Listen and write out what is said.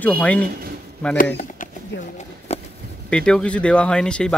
কিছু হয়নি, মানে পেটেও কিছু দেওয়া হয়নি সেই।